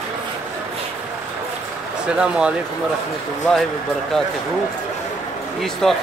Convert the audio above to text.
Selamu alejkum ve rahmetullahi ve berekatuhu. Isto.